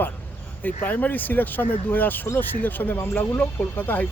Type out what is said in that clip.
এই প্রাইমারি সিলেকশনে 2016 সিলেকশনের মামলাগুলো কলকাতা।